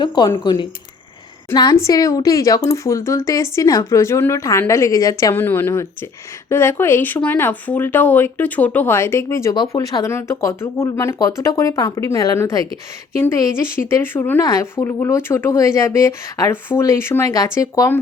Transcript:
কনকনে। স্নান সেরে উঠেই যখন ফুল তুলতে এসেছি না, প্রচণ্ড ঠান্ডা লেগে যাচ্ছে এমন মনে হচ্ছে। তো দেখো এই সময় না ফুলটাও একটু ছোট হয়, দেখবে জবা ফুল সাধারণত কতগুলো মানে কতটা করে পাপড়ি মেলানো থাকে, কিন্তু এই যে শীতের শুরু না, ফুলগুলো ছোট হয়ে যাবে আর ফুল এই সময় গাছে কম।